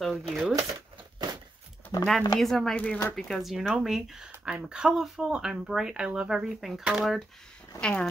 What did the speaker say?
Use. And then these are my favorite because you know me, I'm colorful, I'm bright, I love everything colored. And